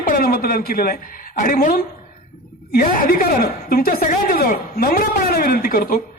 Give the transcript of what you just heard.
मतदान केलेलं आहे. आणि म्हणून या अधिकारानं तुमच्या सगळ्यांच्या जवळ नम्रपणानं विनंती करतो.